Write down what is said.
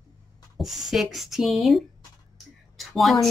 16, 20.